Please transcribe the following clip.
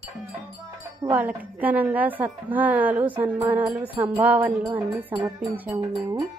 వాళ్ళకి ఘనంగా సత్మానాలు, సన్మానాలు, సంభావనలు అన్నీ సమర్పించాము మేము.